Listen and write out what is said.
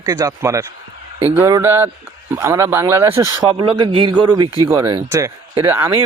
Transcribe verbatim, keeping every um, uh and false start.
কি জাতমানের? এই গরুটা আমরা বাংলাদেশের সব লোকে গির গরু বিক্রি করে। যে এটা আমি।